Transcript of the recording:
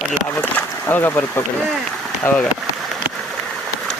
पडला. हा बघ, हा बघा, परत पकडला. हा बघा.